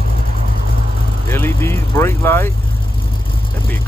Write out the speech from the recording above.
LEDs, brake light. That be